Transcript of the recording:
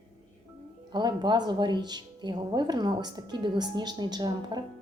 Але базова річ. Я його вивернула, ось такий білосніжний джемпер.